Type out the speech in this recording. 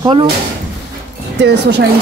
Apollo. Der ist wahrscheinlich